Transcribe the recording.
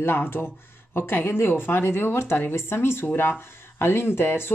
Lato. Ok, che devo fare? Devo portare questa misura all'interno.